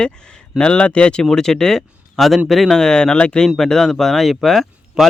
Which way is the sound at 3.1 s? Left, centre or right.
Left.